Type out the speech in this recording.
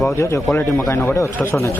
ભાવ થયો છે. ક્વોલિટીમાં કાંઈ ન ઘટે, 600.